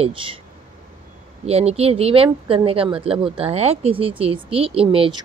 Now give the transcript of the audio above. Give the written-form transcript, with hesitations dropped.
यानी कि रिवैम्प करने का मतलब होता है किसी चीज़ की इमेज।